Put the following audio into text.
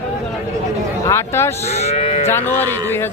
28 জানুয়ারি।